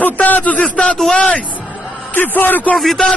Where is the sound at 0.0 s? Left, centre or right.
Left.